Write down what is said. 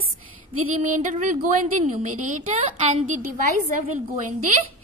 The remainder will go in the numerator and the divisor will go in the